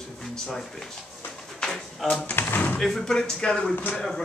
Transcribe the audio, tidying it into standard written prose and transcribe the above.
The inside bits. If we put it together, we put it over.